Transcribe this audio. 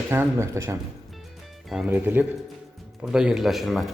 Möhtəşəm təmir edilib. Burada yerləşir mətbəx.